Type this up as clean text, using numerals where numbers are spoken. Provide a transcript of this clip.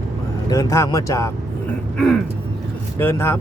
เดินทางมาจาก เดินทาง